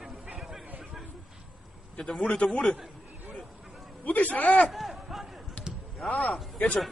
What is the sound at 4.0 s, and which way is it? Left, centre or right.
Speech, left.